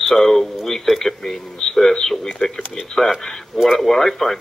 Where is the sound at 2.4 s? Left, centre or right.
Left.